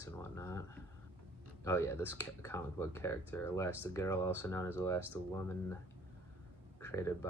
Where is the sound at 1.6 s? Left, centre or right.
Centre.